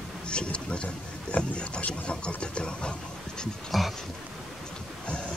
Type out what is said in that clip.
Şey etmeden, emniyet açmadan kal dedi ağam. Amin.